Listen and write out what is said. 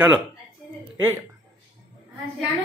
चलो। ए।